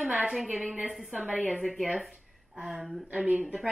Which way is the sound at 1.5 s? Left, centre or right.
Centre.